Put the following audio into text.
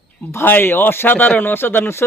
ভাই অসাধারণ অসাধারণ।